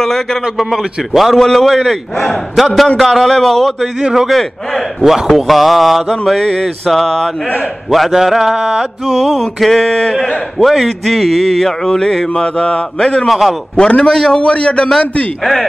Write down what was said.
Laga garan og ba maqli jiray. Waar walla weynay, dad dangaarale baa oodda idiin roge, wax ku qaadan maysaan wacdaraha adduunkee, weydiiya culimada maydin maqal. Warniman yahu warya dhammaantii.